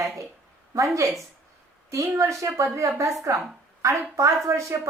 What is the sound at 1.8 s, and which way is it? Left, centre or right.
A woman's voice, right.